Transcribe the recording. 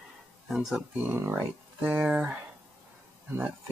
Ends up being right there, and that